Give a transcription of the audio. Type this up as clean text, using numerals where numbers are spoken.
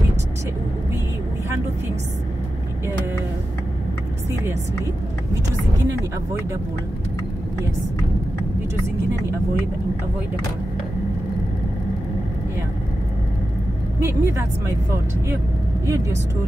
We handle things seriously, vitu zingine ni avoidable. Yes, vitu zingine ni avoidable. Yeah, me that's my thought. Hiyo ndio story.